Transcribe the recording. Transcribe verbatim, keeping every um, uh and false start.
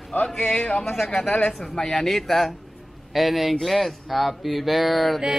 Ok, vamos a cantarle sus mañanitas en inglés. Happy birthday.